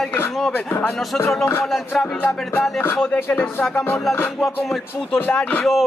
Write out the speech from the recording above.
El game over. A nosotros nos mola el trap y la verdad le jode que le sacamos la lengua como el puto Lario.